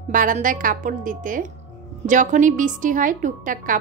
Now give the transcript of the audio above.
বারান্দায় কাপড় দিতে। যখনই বৃষ্টি হয় টুকটাক।